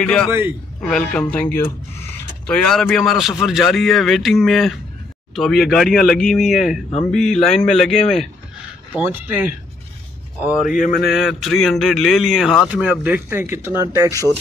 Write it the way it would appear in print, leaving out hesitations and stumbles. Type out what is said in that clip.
Welcome, thank you. तो यार अभी हमारा सफ़र जारी है, वेटिंग में है। तो अभी ये गाड़ियाँ लगी हुई हैं, हम भी लाइन में लगे हुए हैं, पहुँचते हैं। और ये मैंने 300 ले लिए हैं हाथ में, अब देखते हैं कितना टैक्स होता।